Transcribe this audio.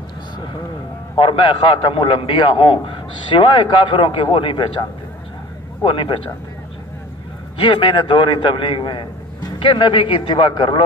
और मैं ख़ातमुल अंबिया हूँ, सिवाय काफिरों के वो नहीं पहचानते मुझे, वो नहीं पहचानते मुझे। ये मेहनत हो रही तबलीग में कि नबी की इत्तिबा कर लो।